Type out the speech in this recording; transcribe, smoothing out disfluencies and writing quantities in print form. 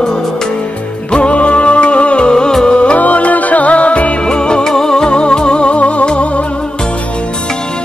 ভুল সবই ভুল।